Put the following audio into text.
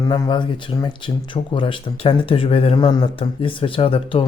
Vazgeçirmek için çok uğraştım. Kendi tecrübelerimi anlattım. İsveç'e adapte.